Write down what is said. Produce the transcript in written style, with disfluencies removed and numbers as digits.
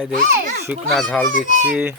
শুকনা ঝাল দিচ্ছি।